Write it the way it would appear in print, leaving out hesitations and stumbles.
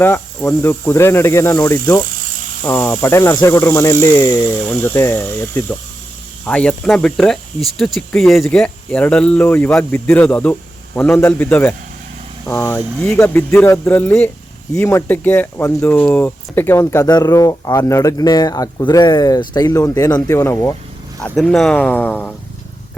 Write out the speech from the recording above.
ಒಂದು ಕುದುರೆ ನಡಿಗೆನ ನೋಡಿದ್ದು ಪಟೇಲ್ ನರಸೇಗೌಡರ ಮನೆಯಲ್ಲಿ ಒಂದು ಜೊತೆ ಎತ್ತಿದ್ದು. ಆ ಎತ್ತನ್ನ ಬಿಟ್ಟರೆ ಇಷ್ಟು ಚಿಕ್ಕ ಏಜ್ಗೆ ಎರಡಲ್ಲೂ ಇವಾಗ ಬಿದ್ದಿರೋದು, ಅದು ಒಂದೊಂದಲ್ಲಿ ಬಿದ್ದವೆ. ಈಗ ಬಿದ್ದಿರೋದ್ರಲ್ಲಿ ಈ ಮಟ್ಟಕ್ಕೆ ಒಂದು ಕದರ್ರು, ಆ ನಡಗ್ನೆ, ಆ ಕುದುರೆ ಸ್ಟೈಲು ಅಂತ ಏನು ಅಂತೀವೋ ನಾವು ಅದನ್ನು.